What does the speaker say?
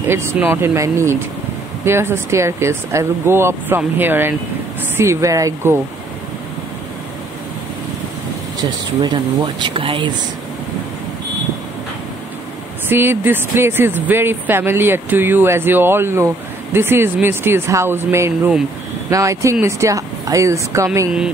It's not in my need. There's a staircase. I will go up from here and see where I go. Just wait and watch, guys. See, this place is very familiar to you, as you all know. This is Mystee's house main room. Now I think Mystee is coming.